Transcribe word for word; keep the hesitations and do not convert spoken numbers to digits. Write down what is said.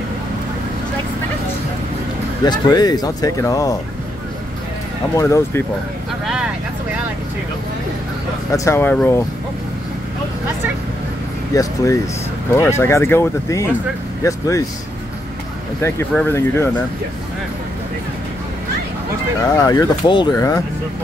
Would you like spinach? Yes, please. I'll take it all. I'm one of those people. All right. That's the way I like it too. That's how I roll. Mustard? Yes, please. Of course. I got to go with the theme. Mustard? Yes, please. And thank you for everything you're doing, man. Yes. Ah, you're the folder, huh?